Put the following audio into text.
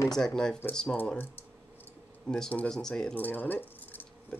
Exact knife, but smaller. And this one doesn't say Italy on it, but